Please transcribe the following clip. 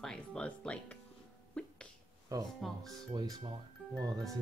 Size. That's like weak. Oh, well, it's way smaller. Well, that's.